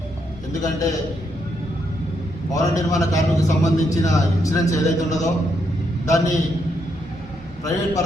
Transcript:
ఎందుకంటే భవన నిర్మాణ కార్మికులకు సంబంధించిన ఇన్సూరెన్స్ ఏదైతే ఉన్నదో దాన్ని ప్రైవేట్.